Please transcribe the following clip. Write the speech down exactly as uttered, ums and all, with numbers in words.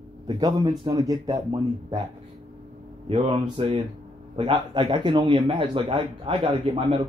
The government's gonna get that money back. You know what I'm saying? Like I like I can only imagine. Like I, I gotta get my medical.